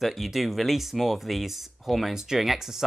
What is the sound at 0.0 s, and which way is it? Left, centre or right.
Speech, centre.